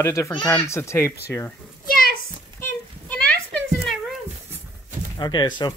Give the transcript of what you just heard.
Lot of different kinds of tapes here. Yes, and Aspen's in my room. Okay, so.